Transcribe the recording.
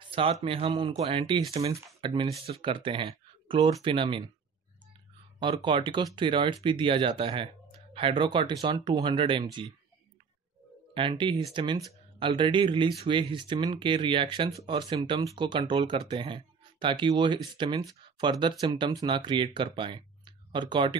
साथ में हम उनको anti histamines administer करते हैं, क्लोरफेनामिन, और कॉर्टिकोस्टेरॉइड्स भी दिया जाता है, hydrocortisone 200 mg। Antihistamines already release हुए हिस्टामिन के रिएक्शंस और सिम्टम्स को कंट्रोल करते हैं ताकि वो histamines further symptoms ना क्रिएट कर पाएँ। और।